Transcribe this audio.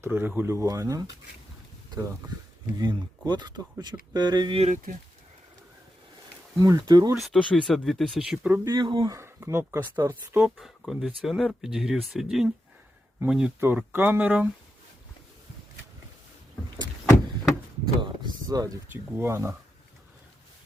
Електрорегулюванням. Так, VIN-код, хто хоче перевірити. Мультируль, 162 тисячі пробігу, кнопка старт-стоп, кондиціонер, підігрів сидінь, монітор, камера. Так, ззаді в Тігуана.